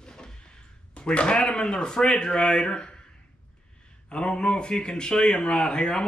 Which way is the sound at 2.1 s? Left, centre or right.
Centre.